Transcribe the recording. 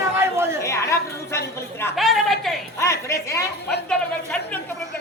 ஏய், அடாப்டர் லூசா நீ பலிக்கிறா. சுரேஷ். வந்தவர்கள் கண்ணுக்கு.